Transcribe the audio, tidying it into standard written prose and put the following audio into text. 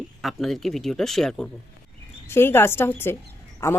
আপনাদেরকে ভিডিওটা শেয়ার করব। সেই গাছটা হচ্ছে আমার।